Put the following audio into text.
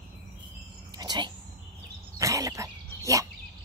1, 2. Ga helpen. Ja.